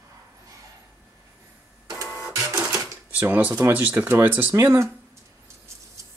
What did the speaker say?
Все, у нас автоматически открывается смена.